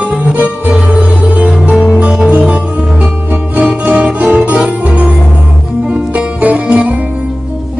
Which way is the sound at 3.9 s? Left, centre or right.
Right.